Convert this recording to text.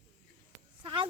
শাক।